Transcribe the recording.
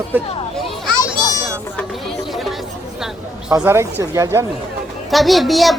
Pazara gideceğiz. Gelecek misin? Tabii bir.